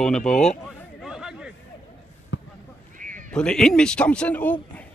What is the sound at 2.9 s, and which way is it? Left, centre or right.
Bleat, right.